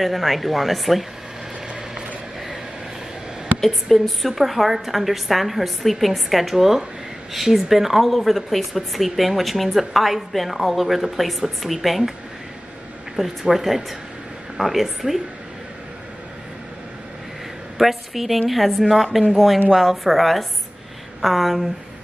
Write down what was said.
Than I do, honestly. It's been super hard to understand her sleeping schedule. She's been all over the place with sleeping, which means that I've been all over the place with sleeping. But it's worth it, obviously. Breastfeeding has not been going well for us.